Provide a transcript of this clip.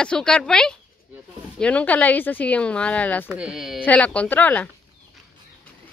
¿Azúcar, pues? Yo nunca la he visto así bien mala el azúcar. ¿Se la controla?